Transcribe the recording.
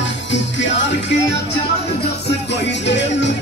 तू प्यार के अचार जस कोई देलू।